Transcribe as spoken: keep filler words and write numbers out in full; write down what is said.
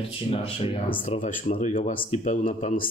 Śmierci naszej. Amen. Zdrowaś Maryjo, łaski pełna, Pan z